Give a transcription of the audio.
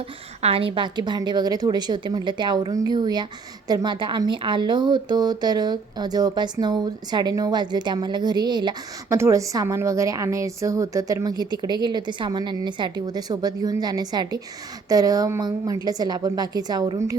आणि बाकी भांडे वगैरे थोडेसे होते, म्हटलं ते आवरून घेऊया. तर मग आता आम्ही आलो होतो तर जवळपास 9, 9:30 वाजले होते आम्हाला घरी यायला. मग थोडंसं सामान वगैरे आणायचं होतं, तर मग हे तिकडे गेले होते सामान आणण्यासाठी, उद्या सोबत घेऊन जाण्यासाठी. तर मग म्हटलं चला आपण बाकीचं आवरून ठेवू.